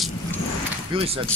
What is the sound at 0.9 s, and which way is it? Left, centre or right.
Speech, centre.